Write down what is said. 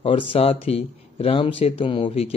और साथ ही राम सेतु मूवी के।